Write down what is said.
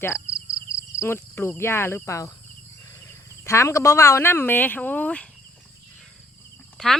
จะ งดปลูกหญ้าหรือเปล่า ถามกับเบาๆน้ำแม่โอ้ย ถาม